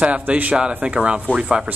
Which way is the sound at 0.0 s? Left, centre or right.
Right.